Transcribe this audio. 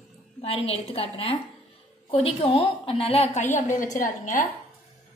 பாருங்க, எடுத்து காட்டுறேன். கொதிக்கும், அதனால் கையை அப்படியே வச்சிடாதீங்க.